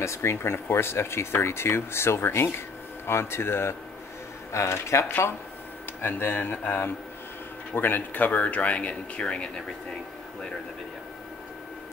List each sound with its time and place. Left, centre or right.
0.0 s speech: left
5.0 s speech: left; by 9.5 s centre